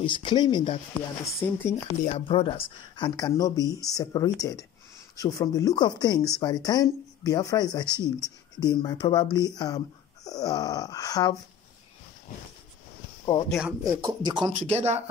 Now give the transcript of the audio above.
Is claiming that they are the same thing and they are brothers and cannot be separated. So from the look of things, by the time Biafra is achieved, they might probably have, or they come together.